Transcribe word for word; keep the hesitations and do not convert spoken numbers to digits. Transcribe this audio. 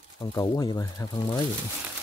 Phân cũ hay gì mà phân mới vậy.